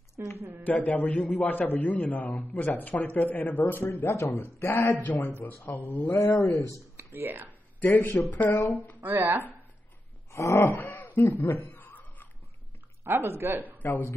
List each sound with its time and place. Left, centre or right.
0.2 s speech: right
0.7 s a man's voice: left
5.7 s a man's voice: left
6.3 s a man's voice: left
7.2 s speech: right
7.8 s a man's voice: left
9.0 s speech: right
10.3 s a sound: left
10.8 s a sound: left
13.0 s speech: right